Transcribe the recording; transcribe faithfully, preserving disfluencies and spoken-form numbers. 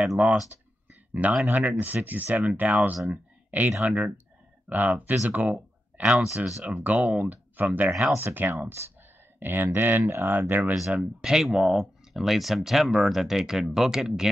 Had lost nine hundred sixty-seven thousand eight hundred uh, physical ounces of gold from their house accounts. And then uh, there was a paywall in late September that they could book it,